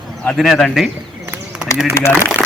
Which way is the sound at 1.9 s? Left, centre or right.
Left.